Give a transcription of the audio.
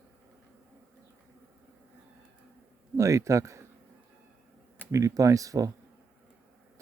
No i tak, mili Państwo,